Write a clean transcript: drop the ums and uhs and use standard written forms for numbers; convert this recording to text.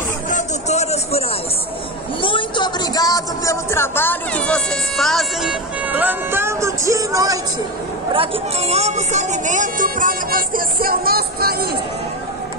Produtoras rurais, muito obrigado pelo trabalho que vocês fazem, plantando dia e noite, para que tenhamos alimento para abastecer o nosso país.